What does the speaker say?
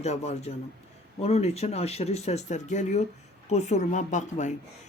De var canım. Onun için aşırı sesler geliyor. Kusuruma bakmayın.